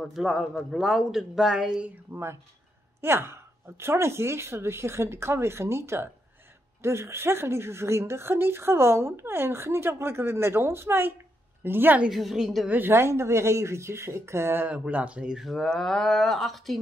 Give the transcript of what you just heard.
Wat blauw erbij. Maar ja, het zonnetje is er, dus je kan weer genieten. Dus ik zeg, lieve vrienden, geniet gewoon. En geniet ook lekker weer met ons mee. Ja, lieve vrienden, we zijn er weer eventjes. Hoe laat even? 18.